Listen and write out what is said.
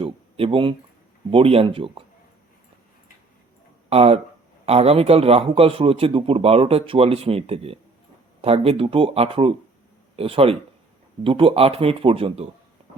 যোগ এবং বরিয়ান যোগ। আর আগামীকাল রাহুকাল শুরু হচ্ছে দুপুর 12টা 44 মিনিট থেকে, থাকবে 2টো 18, সরি, 2টো 8 মিনিট পর্যন্ত।